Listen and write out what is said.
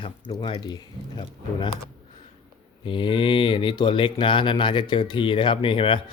ครับดูง่ายดีนะครับดูนะ นี่ตัวเล็กนะนานๆจะเจอทีนะครับนี่เห็นไหม